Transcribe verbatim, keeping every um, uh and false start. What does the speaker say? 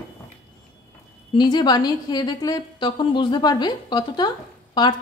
নিজে বানিয়ে খেয়ে দেখলে তখন বুঝতে পারবে কতটা।